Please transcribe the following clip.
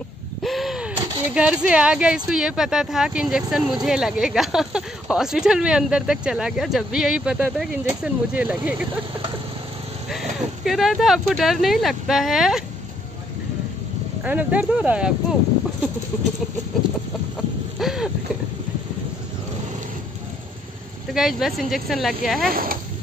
ये घर से आ गया, इसको ये पता था कि इंजेक्शन मुझे लगेगा। हॉस्पिटल में अंदर तक चला गया जब भी यही पता था कि इंजेक्शन मुझे लगेगा। कह रहा था आपको डर नहीं लगता है? दर्द हो रहा है आपको? तो गाइस बस इंजेक्शन लग गया है।